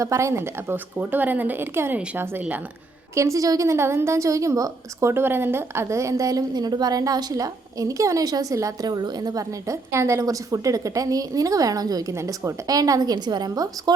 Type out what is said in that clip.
പറയുന്നുണ്ട്. അപ്പോൾ സ്കോട്ട് പറയുന്നുണ്ട് എനിക്ക് അവനെ വിശ്വാസമില്ലാന്ന്. കെൻസി ചോദിക്കുന്നുണ്ട് അതെന്താണെന്ന് ചോദിക്കുമ്പോൾ സ്കോട്ട് പറയുന്നുണ്ട് അത് എന്തായാലും നിന്നോട് പറയേണ്ട ആവശ്യമില്ല, എനിക്ക് അവനെ വിശ്വാസമില്ല അത്രേ ഉള്ളൂ എന്ന് പറഞ്ഞിട്ട് ഞാൻ എന്തായാലും കുറച്ച് ഫുഡ് എടുക്കട്ടെ, നിനക്ക് വേണമെന്ന് ചോദിക്കുന്നുണ്ട് സ്കോട്ട്. വേണ്ടാന്ന് കെൻസി പറയുമ്പോൾ സ്കോട്ട്